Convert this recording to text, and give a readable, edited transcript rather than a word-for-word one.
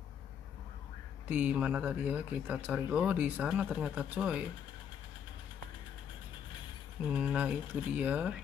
Di mana tadi ya? Kita cari. Oh, di sana ternyata coy. Nah, itu dia.